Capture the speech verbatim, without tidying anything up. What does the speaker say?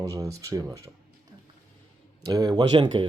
Że z przyjemnością. Tak. E, Łazienkę.